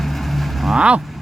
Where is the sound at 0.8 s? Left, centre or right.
Right.